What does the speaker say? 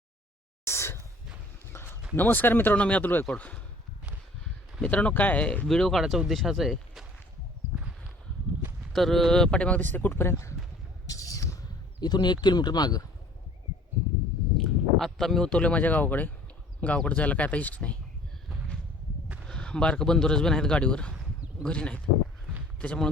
नमस्कार मित्रांनो, मी अतुल गायकवाड. मित्रांनो, काय आहे, व्हिडिओ काढायचा उद्देश हाच आहे. तर पाठीमागं दिसते कुठपर्यंत, इथून 1 किलोमीटर मागं. आत्ता मी उतरलो माझ्या गावाकडे. गावाकडे जायला काय आता इष्ट नाही, बारकं बंदूरच बी नाहीत गाडीवर, घरी नाहीत, त्याच्यामुळं.